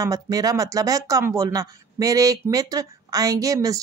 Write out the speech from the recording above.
मेरा मतलब है कम बोलना। मेरे एक मित्र आएंगे, मिस।